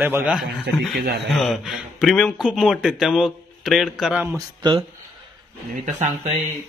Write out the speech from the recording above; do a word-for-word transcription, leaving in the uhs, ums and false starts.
बघा. पॉईंटचा डीके झालाय. प्रीमियम खूप मोठे आहेत, त्यामुळं ट्रेड करा मस्त. आणि मी तर सांगतोय.